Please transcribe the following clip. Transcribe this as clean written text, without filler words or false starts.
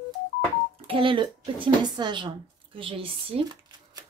Quel est le petit message que j'ai ici?